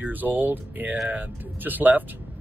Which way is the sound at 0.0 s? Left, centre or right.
Right.